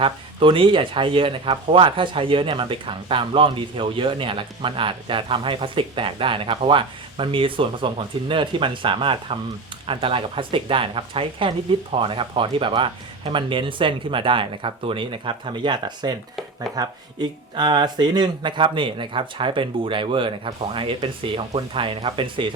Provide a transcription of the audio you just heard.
ครับตัวนี้อย่าใช้เยอะนะครับ เพราะว่าถ้าใช้เยอะเนี่ยมันไปขังตามร่อง detail เยอะเนี่ยแล้วมันอาจจะทำให้พลาสติกแตกได้นะครับ เพราะว่ามันมีส่วนผสมของทินเนอร์ที่มันสามารถทำอันตรายกับพลาสติกได้นะครับ ใช้แค่นิดๆพอนะครับ พอที่แบบว่าให้มันเน้นเส้นขึ้นมาได้นะครับ ตัวนี้นะครับทามิยาตัดเส้นนะครับ อีกสีหนึ่งนะครับนี่นะครับใช้เป็น Blue Diver นะครับของ RS เป็นสีของคนไทยนะครับ เป็นสี